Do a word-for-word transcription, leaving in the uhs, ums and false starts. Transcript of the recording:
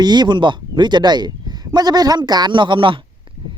ปีพุ่นบ่หรือจะได้ มันจะไปทันการเนาะครับเนาะ